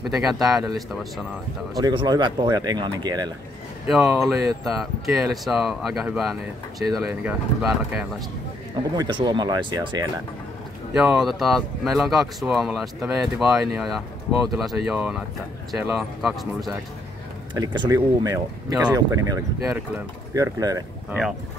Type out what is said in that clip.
Mitenkään täydellistä voisi sanoa, että olisi. Oliko sulla hyvät pohjat englannin kielellä? Joo, oli, että kielissä on aika hyvä, niin siitä oli niin hyvä rakentaa. Onko muita suomalaisia siellä? Joo, meillä on kaksi suomalaista, Veeti Vainio ja Voutilaisen Joona, että siellä on kaksi mun lisäksi. Eli se oli Umeå. Mikä se joukkueen nimi oli? Björklöven. Björklöven, joo.